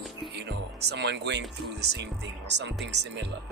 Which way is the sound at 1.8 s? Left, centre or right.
Right.